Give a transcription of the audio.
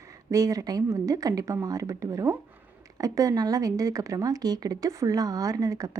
வேகிற டைம் வந்து கண்டிப்பாக மாறுபட்டு வரும். இப்போ நல்லா வெந்ததுக்கப்புறமா கேக் எடுத்து ஃபுல்லாக ஆறுனதுக்கப்புறம்.